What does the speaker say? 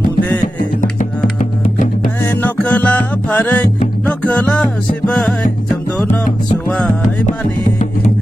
De nokla pharai nokla sibai jamdono suwai mani.